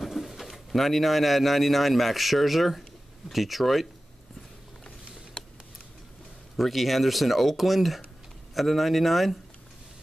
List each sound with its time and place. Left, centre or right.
0.0 s speech: centre
5.4 s tick: left
6.5 s speech: centre